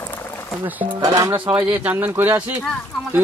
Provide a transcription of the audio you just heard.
তাহলে আমরা সবাই যে চান করে আসি।